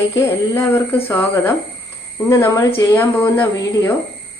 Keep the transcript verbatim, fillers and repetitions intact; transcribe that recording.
എല്ലാവർക്കും സ്വാഗതം. ഇന്ന് നമ്മൾ ചെയ്യാൻ പോകുന്ന വീഡിയോ.